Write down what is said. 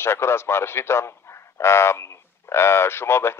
تشکر از معرفیتان. شما بهتر.